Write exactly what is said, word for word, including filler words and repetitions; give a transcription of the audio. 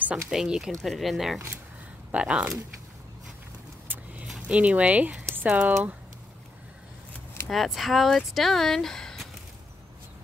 Something, you can put it in there. But um, anyway, so that's how it's done.